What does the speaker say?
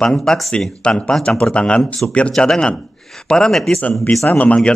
taksi tanpa campur tangan supir cadangan. Para netizen bisa memanggil